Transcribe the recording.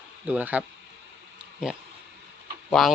ดูนะครับ เนี่ยวาง